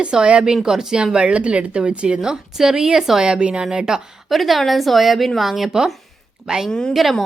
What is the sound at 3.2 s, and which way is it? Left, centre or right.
Speech, right.